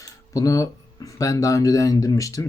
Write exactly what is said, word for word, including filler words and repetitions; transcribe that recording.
Bunu ben daha önceden indirmiştim.